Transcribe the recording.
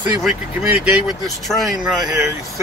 See if we can communicate with this train right here. You see?